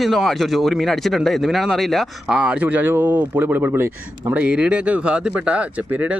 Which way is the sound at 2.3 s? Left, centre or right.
Centre.